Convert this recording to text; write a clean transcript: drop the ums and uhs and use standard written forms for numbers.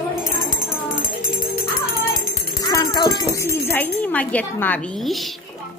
Santa už musí zajímat dětma, víš?